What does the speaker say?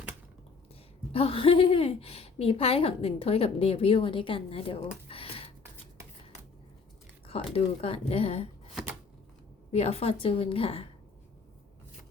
มีไพ่ของหนึ่งถ้วยกับ Devil มาด้วยกันนะ เดี๋ยว ขอดูก่อนนะคะ Wheel of Fortune ค่ะ